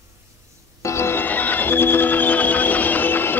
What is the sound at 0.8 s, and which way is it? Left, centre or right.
Music, left.